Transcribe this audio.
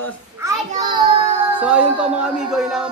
So ayun po mga amigo, yun.